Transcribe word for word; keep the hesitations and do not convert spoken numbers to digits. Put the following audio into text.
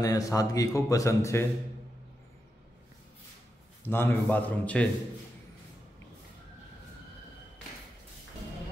સાદગી ખૂબ પસંદ છે. નાનું એવું બાથરૂમ છે.